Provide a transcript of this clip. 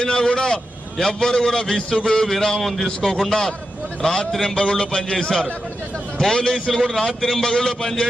అయినా కూడా ఎవ్వరు కూడా విసుగు విరామం తీసుకోకుండా రాత్రింబగుళ్ళు పనిచేశారు. పోలీసులు కూడా రాత్రింబగుళ్ళు పనిచేశారు.